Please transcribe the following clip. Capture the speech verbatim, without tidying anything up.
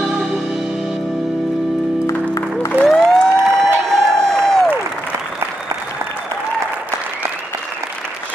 Thank you.